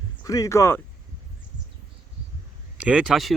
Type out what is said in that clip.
그러니까 내 자신.